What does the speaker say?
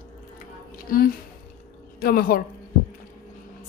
Lo mejor.